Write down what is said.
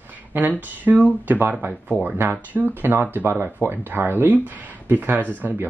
And then 2 divided by 4. Now 2 cannot divide by 4 entirely because it's going to be a